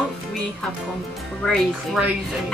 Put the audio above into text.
We have gone crazy. Crazy.